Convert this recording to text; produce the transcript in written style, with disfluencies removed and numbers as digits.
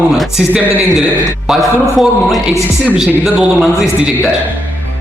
Sistemden indirip başvuru formunu eksiksiz bir şekilde doldurmanızı isteyecekler.